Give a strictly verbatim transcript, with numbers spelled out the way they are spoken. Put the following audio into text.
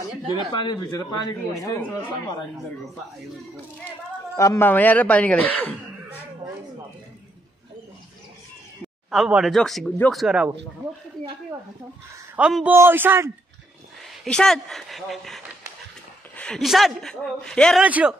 पानी भित्र पानीको आम्मामा यहाँ पानी निकालेको। अब भन जोक्स जोक्स गर अब। अम्बो इसान इसान इसान हेर न छिटो।